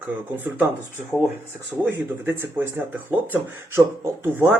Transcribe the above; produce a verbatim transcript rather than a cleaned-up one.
Консультанту з психології та сексології доведеться поясняти хлопцям, що гвалтувати